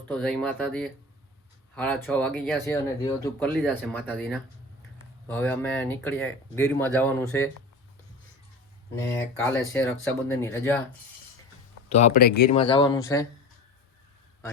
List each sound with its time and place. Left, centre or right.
0.1 s speech: centre
9.0 s speech: centre
11.9 s speech: centre